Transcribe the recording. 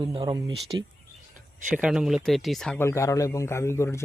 নরম মিষ্টি। সে কারণে মূলত এটি ছাগল, গারল এবং গাভী গরুর।